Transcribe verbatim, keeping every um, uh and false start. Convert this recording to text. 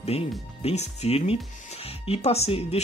bem, bem firme. E passei,